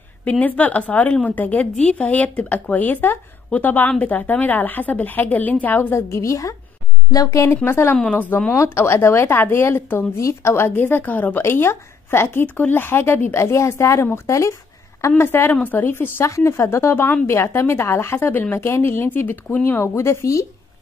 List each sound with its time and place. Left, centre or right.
0.2 s speech: left
5.9 s speech: left
7.2 s speech: left
7.9 s speech: centre
8.5 s speech: left
19.8 s speech: left